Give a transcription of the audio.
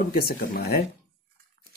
कैसे करना है?